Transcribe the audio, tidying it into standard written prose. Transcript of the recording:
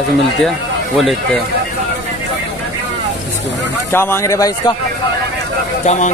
से मिलती है वो लेते हैं। क्या मांग रहे भाई इसका, क्या मांग?